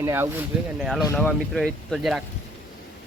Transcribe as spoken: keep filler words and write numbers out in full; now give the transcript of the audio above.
એને આવવું જોઈએ. અને હાલો નવા મિત્રો એ તો જરાક.